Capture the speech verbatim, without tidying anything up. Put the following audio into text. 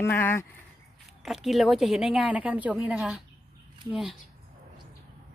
มา กัดกินเราก็จะเห็นได้ง่ายนะคะท่านผู้ชมนี่นะคะ เนี่ย